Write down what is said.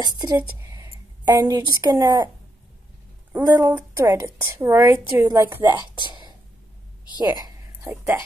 It, and you're just gonna little thread it right through like that. Here, like that.